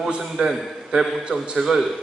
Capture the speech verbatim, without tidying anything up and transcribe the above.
모순된 대북 정책을.